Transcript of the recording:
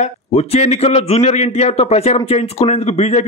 వచ్చే ఎన్నికల్లో జూనియర్ ఎన్టీఆర్తో ప్రచారం చేయించుకునేందుకు బీజేపీ.